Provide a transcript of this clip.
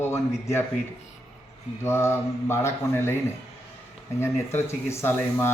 તપોવન વિદ્યાપીઠ બાળકોને લઈને અહીંયા નેત્ર ચિકિત્સાલયમાં.